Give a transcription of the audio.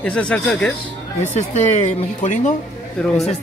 ¿Esa salsa qué es? Es México Lindo. Pero es.